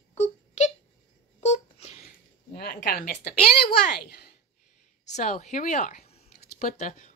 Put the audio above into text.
Goop, goop, goop. I kind of messed up. Anyway, so here we are. Let's put the